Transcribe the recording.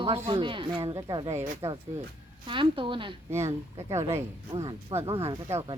มาซื้อแม่นก็เจ้าได้ก็เจ้าซื้อ สามตัวน่ะ แม่นก็เจ้าได้บางหันพอดบางหันก็เจ้าก็